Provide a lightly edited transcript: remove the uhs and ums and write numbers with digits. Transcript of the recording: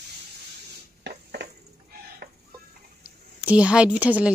देहाय 2था जालाय।